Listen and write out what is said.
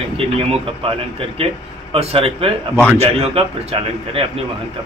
के नियमों का पालन करके और सड़क पर अपनी गाड़ियों का प्रचालन करें, अपने वाहन का।